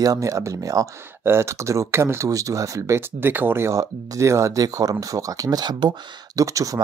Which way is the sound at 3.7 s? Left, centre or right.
Right.